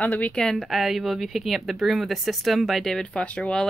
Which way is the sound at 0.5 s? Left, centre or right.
Centre.